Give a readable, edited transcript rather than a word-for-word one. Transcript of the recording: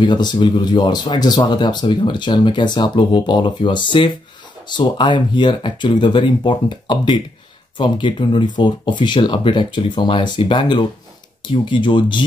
का सिविल गुरुजी और स्वैग से स्वागत है आप सभी का हमारे चैनल में। कैसे आप लोग? Hope all of you are safe. So I am here actually with a very important update from GATE 2024 official update actually from IISc Bangalore, क्योंकि जो